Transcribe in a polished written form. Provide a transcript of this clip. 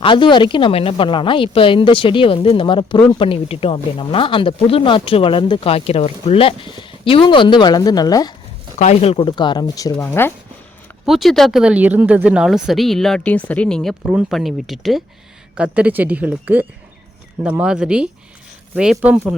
அது வரைக்கும் நம்ம என்ன பண்ணலாம்னா, இப்போ இந்த செடியை வந்து இந்த மாதிரி ப்ரூன் பண்ணி விட்டுட்டோம் அப்படின்னம்னா அந்த புது நாற்று வளர்ந்து காய்க்கிறவருக்குள்ளே இவங்க வந்து வளர்ந்து நல்ல காய்கள் கொடுக்க ஆரம்பிச்சிருவாங்க. பூச்சி தாக்குதல் இருந்ததுனாலும் சரி இல்லாட்டியும் சரி, நீங்கள் ப்ரூன் பண்ணி விட்டுட்டு கத்தரி செடிகளுக்கு இந்த மாதிரி வேப்பம்.